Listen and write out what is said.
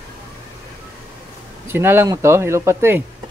Sinalang mo to, ilaw pa to eh.